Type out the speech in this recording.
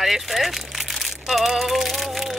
AliExpress. Oh.